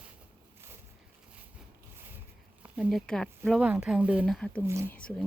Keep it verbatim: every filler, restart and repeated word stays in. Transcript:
บรรยากาศระหว่างทางเดินนะคะ ตรงนี้สวย